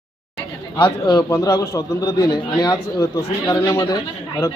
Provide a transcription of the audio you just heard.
आज 15 ऑगस्ट स्वातंत्र्य दिन आहे आणि आज तहसील कार्यालयामध्ये.